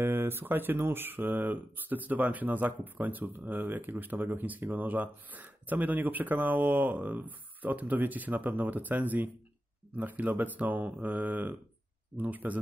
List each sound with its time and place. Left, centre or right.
0.0 s speech: right